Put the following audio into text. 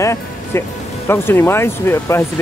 Né? Troca os animais para receber.